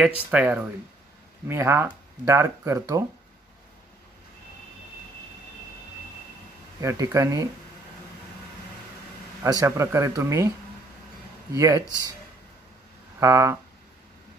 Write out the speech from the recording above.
H तयार होईल. मी हा डार्क करतो. या ठिकाणी अशा प्रकारे तुम्ही एच हा.